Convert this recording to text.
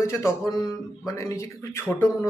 হয়েছে তখন মানে নিজেকে খুব ছোট মনে।